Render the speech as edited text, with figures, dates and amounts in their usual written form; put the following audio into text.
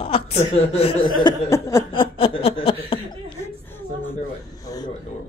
It hurts so I wonder what normal.